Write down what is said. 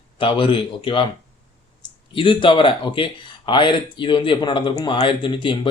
தவறு. ஓகேவா? இது தவிர ஓகே, இது வந்து எப்போ நடந்திருக்கும்? 1880.